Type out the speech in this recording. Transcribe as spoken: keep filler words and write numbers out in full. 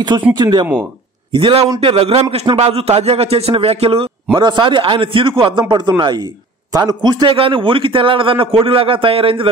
సూచించిందేమో. ఇదిలా ఉంటే రఘురామకృష్ణరాజు తాజాగా చేసిన వ్యాఖ్యలు మరోసారి ఆయన తీరుకు అద్దం పడుతున్నాయి. తాను కూస్తే గాని ఊరికి తెల్లారదన్న కోడిలాగా తయారైంది.